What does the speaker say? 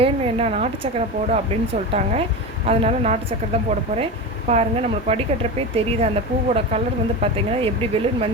வேணா நாட்டு சக்கரை போடு அப்படின்னு சொல்லிட்டாங்க. அதனால நாட்டு சக்கரை தான் போட போகிறேன். பாருங்கள், நம்மளுக்கு வடிகட்டுறப்பே தெரியுது அந்த பூவோட கலர் வந்து பார்த்திங்கன்னா எப்படி வெளிர்.